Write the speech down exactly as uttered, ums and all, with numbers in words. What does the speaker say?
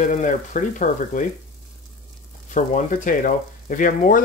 Fit in there pretty perfectly for one potato. If you have more